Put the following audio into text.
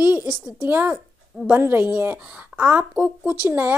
स्थितियां बन रही हैं। आपको कुछ नया।